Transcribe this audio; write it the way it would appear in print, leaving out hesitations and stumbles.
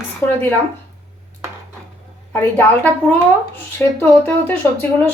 Mix করে দিলাম। আর এই ডালটা পুরো সেদ্ধ হতে হতে সবজিগুলো।